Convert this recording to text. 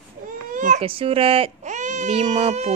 Muka surat 50.